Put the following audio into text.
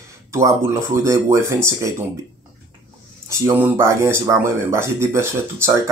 3 boul nan Florida epi w wè 25 ay tonbe. Si yon moun pa gen, se pa mwen menm. Paske The Best fè tout sa l.